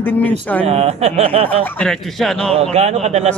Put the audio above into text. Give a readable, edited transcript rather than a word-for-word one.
Din minsan. Diretso siya, no? Oh, gaano kadalas?